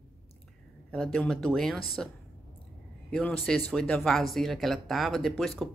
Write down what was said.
Ela deu uma doença. Eu não sei se foi da vasilha que ela tava. Depois que eu